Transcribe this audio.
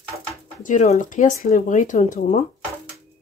ديروا القياس اللي بغيتو نتوما.